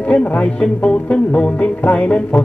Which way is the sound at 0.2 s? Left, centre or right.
Left.